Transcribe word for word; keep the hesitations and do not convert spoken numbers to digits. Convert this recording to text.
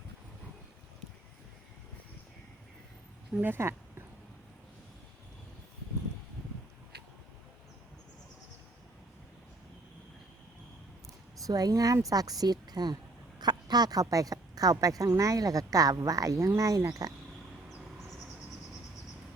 นี่ค่ะ สวยงามศักดิ์สิทธิ์ค่ะ ถ้าเข้าไปเข้าไปข้างในแล้วก็กราบไหว้ข้างในนะคะ